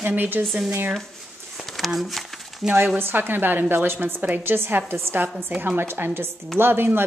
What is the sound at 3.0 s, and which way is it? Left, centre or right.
A woman's voice, right.